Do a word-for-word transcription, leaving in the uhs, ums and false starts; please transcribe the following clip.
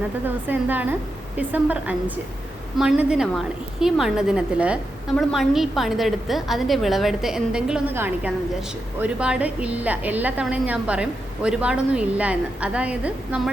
ഇന്നത്തെ ദിവസം എന്താണ്? ഡിസംബർ അഞ്ച് മണ്ണ് ദിനമാണ്. ഈ മണ്ണ് ദിനത്തിൽ നമ്മൾ മണ്ണിൽ പണിതെടുത്ത് അതിന്റെ വിളവെടുത്ത് എന്തെങ്കിലും ഒന്ന് കാണിക്കാമെന്ന് വിചാരിച്ചു. ഒരുപാട് ഇല്ല, എല്ലാ തവണയും ഞാൻ പറയും ഒരുപാടൊന്നും ഇല്ല എന്ന്. അതായത് നമ്മൾ.